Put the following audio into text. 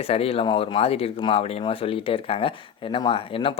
சரியில்லைம்மா, ஒரு மாதிரி இருக்குமா அப்படிங்கிற மாதிரி சொல்லிக்கிட்டே இருக்காங்க. என்னம்மா என்ன?